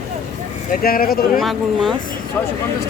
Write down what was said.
মাগুর মাছ।